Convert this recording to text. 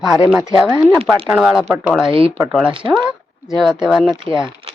ભારેમાંથી આવે ને પાટણવાળા પટોળા, એ પટોળા છે હો, જેવા તેવા નથી આ.